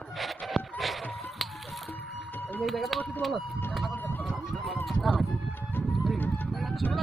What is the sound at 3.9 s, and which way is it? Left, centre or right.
Run, left.